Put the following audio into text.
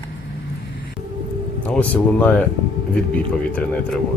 А ось і лунає відбій повітряної тривоги.